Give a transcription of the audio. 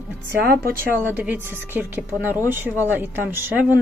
Ця почала, дивіться, скільки понарощувала, і там ще вон.